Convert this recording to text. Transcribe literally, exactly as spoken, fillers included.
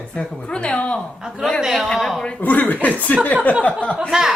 생각해보니까. 그러네요. 아, 그렇네요. 왜, 왜 가위바위보를 우리 왜 했지? 자.